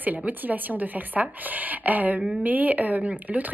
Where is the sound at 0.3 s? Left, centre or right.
Right.